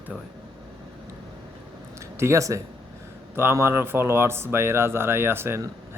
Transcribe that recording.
হয়, ঠিক আছে? তো আমার ফলোয়ার্স বা এরা যারাই আছেন।